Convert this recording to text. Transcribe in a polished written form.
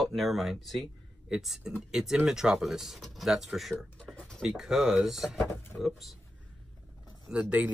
Oh, never mind. See, it's in Metropolis, that's for sure. Because, oops, the Daily.